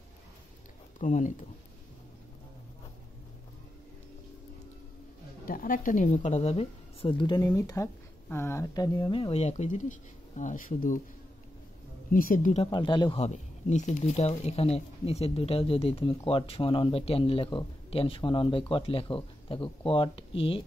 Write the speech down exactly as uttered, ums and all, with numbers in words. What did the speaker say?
প্রমাণিত। এটা আর একটা নিয়মে করা যাবে। সো দুটা নিয়মই থাক, আর একটা নিয়মে ওই একই জিনিস, শুধু নিচের দুটা পাল্টালেও হবে। নিচের দুটাও এখানে নিচের দুটাও যদি তুমি কট সমান one by tan লেখো, ট্যান সমান one by cot লেখো, দেখো কট এ।